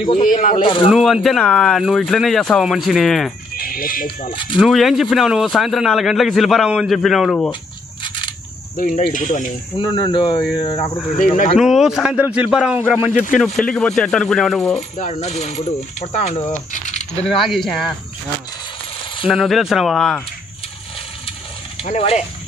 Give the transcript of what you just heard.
నువ్వు అంతేనా? నువ్వు ఇట్లనే చేస్తావా మనిషిని? నువ్వు ఏం చెప్పినావు? నువ్వు సాయంత్రం 4 గంటలకి శిల్పారామం అని చెప్పినావు. నువ్వు సాయంత్రం శిల్పారామం రమ్మని చెప్పి నువ్వు పెళ్ళికి పోతే ఎట్టనుకున్నావు నువ్వు? కొడతా ఉండు. నన్ను వదిలేస్తున్నావా? వాడే.